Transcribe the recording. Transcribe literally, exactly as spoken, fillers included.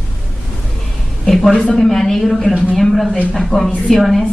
Es por eso que me alegro que los miembros de estas comisiones.